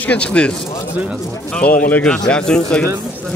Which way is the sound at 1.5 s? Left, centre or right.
Centre.